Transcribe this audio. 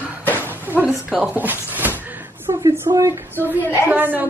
Volles Chaos. So viel Zeug. So viel Essen. Kleiner.